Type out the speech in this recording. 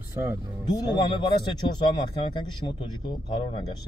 Дурӯға мебарад, 3-4 соат маҳкама мекунанд, ки шумо тоҷико қарор нагаште.